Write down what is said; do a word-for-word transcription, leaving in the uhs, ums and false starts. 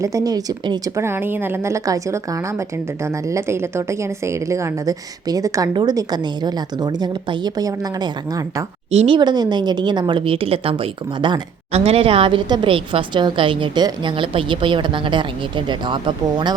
തന്നെ എഴിച്ച് എണീച്ചപ്പോഴാണ് ഈ നല്ല നല്ല കാഴ്ചകൾ കാണാൻ പറ്റുന്നത് കേട്ടോ. നല്ല തേയിലത്തോട്ടൊക്കെയാണ് സൈഡിൽ കാണുന്നത്. പിന്നെ ഇത് കണ്ടുകൊണ്ട് നിൽക്കാൻ നേരമില്ലാത്തതുകൊണ്ട് ഞങ്ങൾ പയ്യെ പയ്യെ അവിടെ നിന്ന് അങ്ങോട്ട് ഇറങ്ങാം കേട്ടോ. ഇനി ഇവിടെ നിന്ന് കഴിഞ്ഞിട്ടുണ്ടെങ്കിൽ നമ്മൾ വീട്ടിലെത്താൻ പോയിക്കും, അതാണ്. അങ്ങനെ രാവിലത്തെ ബ്രേക്ക്ഫാസ്റ്റ് ഒക്കെ കഴിഞ്ഞിട്ട് ഞങ്ങൾ പയ്യെ പയ്യെ ഇവിടെ നിന്ന് അങ്ങോട്ട് ഇറങ്ങിയിട്ടുണ്ട് കേട്ടോ. അപ്പോൾ പോണ.